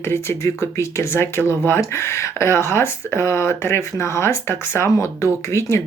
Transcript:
32 копійки за кіловат. Газ, тариф на газ так само до квітня.